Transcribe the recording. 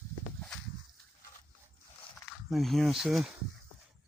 आणि हे असं.